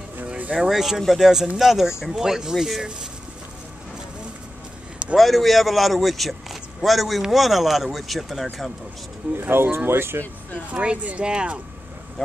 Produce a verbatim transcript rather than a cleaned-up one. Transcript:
Aeration, but there's another important reason. Why do we have a lot of wood chip? Why do we want a lot of wood chip in our compost? It holds moisture. It breaks down.